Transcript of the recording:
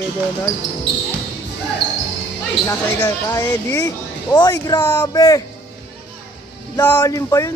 Donald. Pinasa kay Eddie. Oy, grabe! Lalim pa yun.